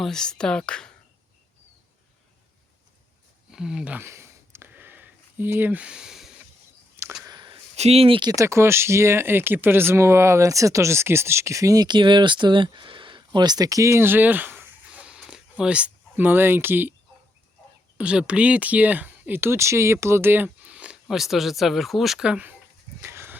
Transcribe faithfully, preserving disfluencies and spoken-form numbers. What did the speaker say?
Ось так. Да. І фініки також є, які перезимували. Це теж з кісточки фініки виростили. Ось такий інжир. Ось маленький вже плід є. І тут ще є плоди. Ось теж ця верхушка.